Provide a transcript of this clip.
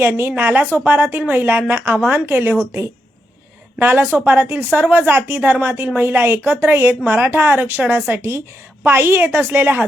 यांनी नालासोपारातील महिलांना आवाहन केले होते. नालासोपारातील सर्व जाती धर्मातील महिला एकत्र येत मराठा आरक्षणासाठी पायी येत असलेल्या.